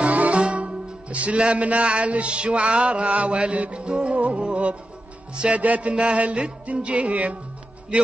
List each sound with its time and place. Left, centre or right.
0.0 s music: right
5.6 s music: right